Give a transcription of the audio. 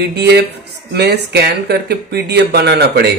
PDF में scan करके PDF बनाना पड़ेगा।